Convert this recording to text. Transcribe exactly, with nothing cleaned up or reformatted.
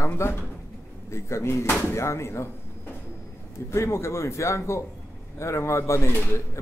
Dei canili italiani, no? Il primo che avevo in fianco era un albanese.